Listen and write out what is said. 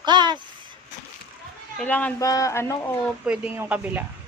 Bukas. Kailangan ba ano o pwedeng yung kabila?